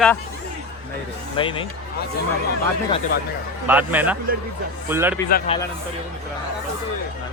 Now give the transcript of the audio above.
का? नाही रे. नाही नाही. बाद में खाते, बाद में खाते. बाद में ना. कुल्लड पिझ्झा खायला नंतर येऊ मित्रांनो आपण.